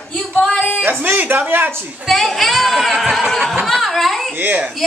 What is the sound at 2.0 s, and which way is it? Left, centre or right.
Speech, centre.